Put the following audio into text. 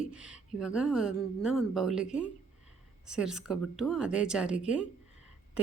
ಇವಾಗ ಅದನ್ನ ಒಂದು ಬೌಲಿಗೆ ಸೇರಿಸ್ಕೊಬಿಟ್ಟು ಅದೇ ಜಾರಿಗೆ.